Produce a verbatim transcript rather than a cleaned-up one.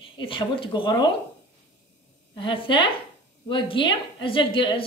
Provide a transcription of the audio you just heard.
يتحولت قغرو هذا واقي أزال.